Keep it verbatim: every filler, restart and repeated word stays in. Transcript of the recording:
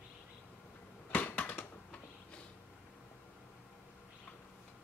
(no speech)